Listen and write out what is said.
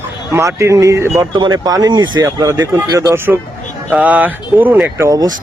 মাটির বর্তমানে পানির নিচে। আপনারা দেখুন প্রিয় দর্শক, করুণ একটা অবস্থা।